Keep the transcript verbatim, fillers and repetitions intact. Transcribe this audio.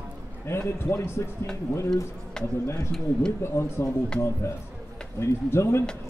And in twenty sixteen, winners of the National Wind Ensemble Contest. Ladies and gentlemen,